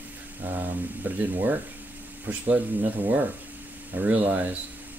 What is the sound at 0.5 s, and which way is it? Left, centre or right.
Speech, right.